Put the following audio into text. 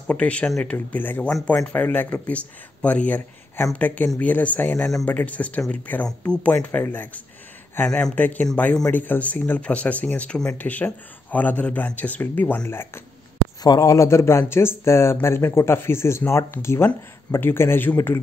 Transportation, it will be like 1.5 lakh rupees per year. MTech in VLSI and embedded system will be around 2.5 lakhs. And MTech in biomedical signal processing instrumentation or other branches will be 1 lakh. For all other branches, the management quota fees is not given, but you can assume it will